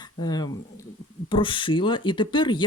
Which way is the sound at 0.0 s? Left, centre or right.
Centre.